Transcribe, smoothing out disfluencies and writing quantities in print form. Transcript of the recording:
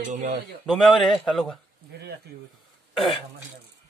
Domya ore, hello.